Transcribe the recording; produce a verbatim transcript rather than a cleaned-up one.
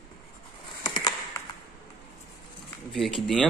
Ver aqui dentro.